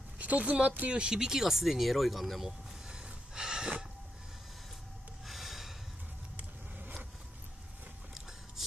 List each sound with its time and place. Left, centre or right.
0.2 s speech: right
1.0 s speech: centre
2.9 s snort: centre
5.2 s gasp: centre